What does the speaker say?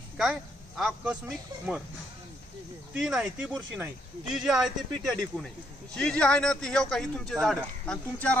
काय आकस्मिक मर, ती नाही, ती बुरशी नाही, ती जी आहे ती पिट्या डिकू नाही. ही जी आहे ना ती हे का ही तुमचे झाड आणि तुमच्या.